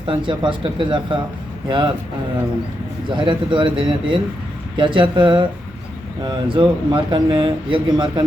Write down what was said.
त्यांच्या 5% जागा ह्या जाहिरातीद्वारे देण्यात येईल. त्याच्यात जो मार्कांनी योग्य मार्कांनी.